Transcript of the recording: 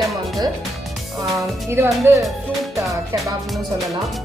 வந்து இது வந்து ஃப்ரூட் கெபாப்னு சொல்லலாம்.